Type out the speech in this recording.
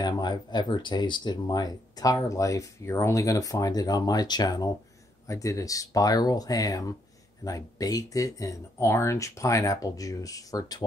Ham I've ever tasted in my entire life. You're only going to find it on my channel. I did a spiral ham and I baked it in orange pineapple juice for 12.